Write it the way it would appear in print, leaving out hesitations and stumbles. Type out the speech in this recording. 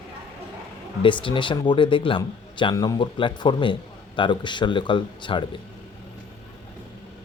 Destination বোর্ডে দেখলাম 4 নম্বর প্ল্যাটফর্মে তারকেশ্বর লোকাল ছাড়বে।